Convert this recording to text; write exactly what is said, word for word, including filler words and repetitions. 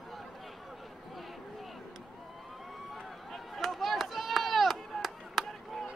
Go Barca!